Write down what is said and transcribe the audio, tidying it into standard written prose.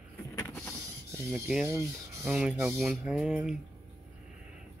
And again, I only have one hand.